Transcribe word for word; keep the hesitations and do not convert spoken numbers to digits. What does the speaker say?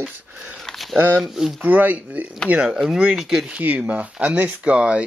Um, great, you know, and really good humour. And this guy.